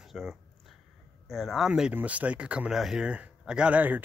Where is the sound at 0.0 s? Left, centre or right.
Centre.